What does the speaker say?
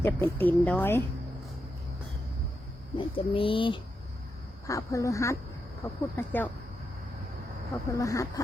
จะเป๋นตี๋นดอย เนี่ยจะมีพระพฤหัส พระพุทธเจ้า พระพฤหัส พร